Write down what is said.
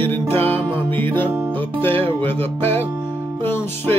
In time I meet up there where the path runs straight.